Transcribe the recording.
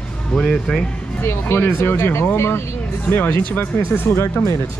Bonito, hein? Coliseu de Roma. Meu, a gente vai conhecer esse lugar também, né?